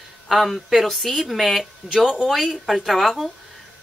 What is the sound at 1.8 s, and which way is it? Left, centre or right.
Speech, centre.